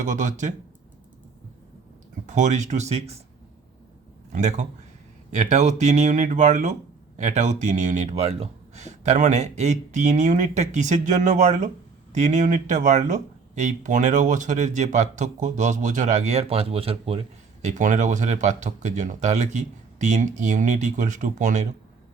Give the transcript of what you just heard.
কত হচ্ছে? 4:6। দেখো, এটাও 3 ইউনিট বাড়লো, এটাও 3 ইউনিট বাড়লো। তার মানে এই 3 ইউনিটটা কিসের জন্য বাড়লো? 3 ইউনিটটা বাড়লো এই 15 বছরের যে পার্থক্য, 10 বছর আগে আর 5 বছর পরে, এই 15 বছরের পার্থক্যের জন্য। তাহলে কি 3 unit equals to 15।